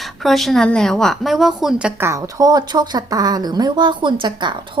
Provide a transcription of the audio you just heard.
เพราะฉะนั้นแล้วอ่ะไม่ว่าคุณจะกล่าวโทษโชคชะตา หรือไม่ว่าคุณจะกล่าวโท